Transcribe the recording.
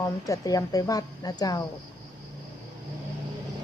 อมจะเตรียมไปวัดนะเจ้า